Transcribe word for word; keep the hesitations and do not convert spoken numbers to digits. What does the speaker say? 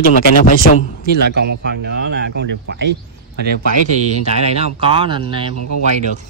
Nói chung là cây nó phải sung. Với lại còn một phần nữa là con rệp vảy. Mà rệp vảy thì hiện tại đây nó không có nên em không có quay được.